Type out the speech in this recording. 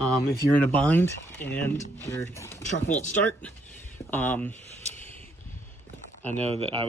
If you're in a bind and your truck won't start, I know that I